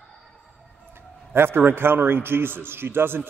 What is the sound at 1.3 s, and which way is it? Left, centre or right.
A man's voice, right.